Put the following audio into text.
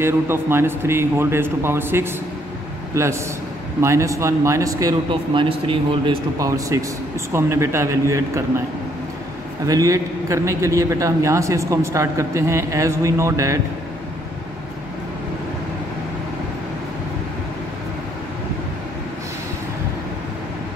Root of -3 whole raise to power 6 plus -1 minus square root of -3 whole raise to power 6। इसको हमने बेटा evaluate करना है। Evaluate करने के लिए बेटा हम यहाँ से इसको हम स्टार्ट करते हैं। As we know that